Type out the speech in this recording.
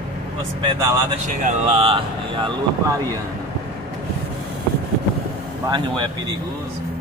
Umas pedaladas chega lá e a lua clareando. Mas não é perigoso.